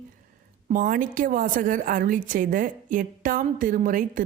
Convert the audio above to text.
மாணிக்கவாசகர் அருளிச் செய்த எட்டாம் திருமுறை.